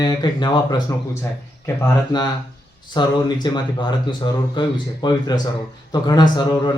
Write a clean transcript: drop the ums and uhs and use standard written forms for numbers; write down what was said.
કંઈક નવા પ્રશ્નો પૂછાય કે ભારતના સરોવર, નીચેમાંથી ભારતનું સરોવર કયું છે, પવિત્ર સરોવર? તો ઘણા સરોવરો.